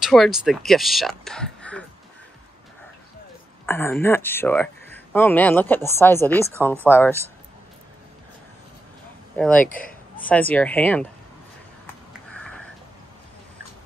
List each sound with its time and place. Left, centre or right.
0.0 s speech: centre
3.6 s speech: centre
9.4 s speech: centre
9.7 s speech: left
10.2 s speech: centre
12.3 s a sound: centre